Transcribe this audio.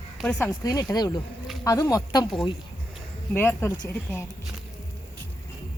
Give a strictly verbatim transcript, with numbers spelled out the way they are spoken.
ഒരു സൺസ്ക്രീൻ ഇട്ടതേ ഉള്ളൂ, അത് മൊത്തം പോയി. വേർത്തൊലിച്ച്. പേര്.